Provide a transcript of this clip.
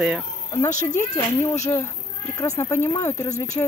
Наши дети, они уже прекрасно понимают и различают.